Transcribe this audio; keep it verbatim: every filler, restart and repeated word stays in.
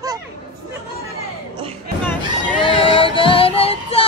We're gonna